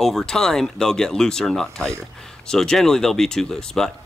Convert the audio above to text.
Over time, they'll get looser, not tighter. So generally they'll be too loose, but